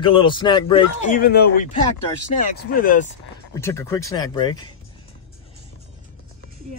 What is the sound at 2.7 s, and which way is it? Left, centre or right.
Speech, centre.